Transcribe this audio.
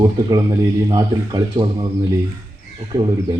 സുഹൃത്തുക്കളെന്ന നിലയിൽ, ഈ നാട്ടിൽ കളിച്ചു വളർന്ന നിലയിൽ ഒക്കെയുള്ളൊരു ബന്ധം.